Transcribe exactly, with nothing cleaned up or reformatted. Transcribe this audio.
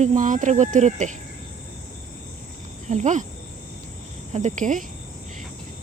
ಮಾತ್ರ ಗೊತ್ತಿರುತ್ತೆ ಅಲ್ವಾ? ಅದಕ್ಕೆ.